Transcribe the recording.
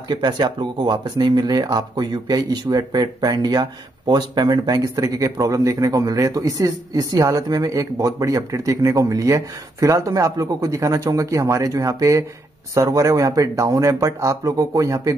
आपके पैसे आप लोगों को वापस नहीं मिल रहे, आपको UPI issue at Pandia post payment bank इस तरीके के प्रॉब्लम देखने को मिल रही है। तो इसी हालत में हमें एक बहुत बड़ी अपडेट देखने को मिली है। फिलहाल तो मैं आप लोगों को दिखाना चाहूंगा कि हमारे जो यहाँ पे सर्वर है वो यहाँ पे डाउन है, बट आप लोगों को यहाँ पे